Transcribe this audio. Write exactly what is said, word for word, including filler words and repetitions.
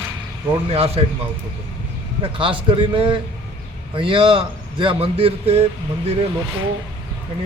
રોડની આ સાઈડમાં આવતો હતો. અને ખાસ કરીને અહીંયા જે આ મંદિર, તે મંદિરે લોકો એની